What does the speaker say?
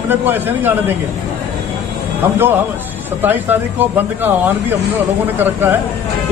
को ऐसे नहीं जाने देंगे। हम 27 तारीख को बंद का आह्वान भी हम लोगों ने कर रखा है।